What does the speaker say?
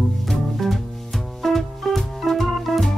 (no speech)